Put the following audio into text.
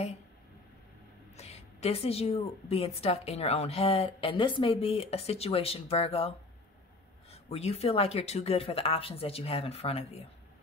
This is you being stuck in your own head. And this may be a situation, Virgo, where you feel like you're too good for the options that you have in front of you.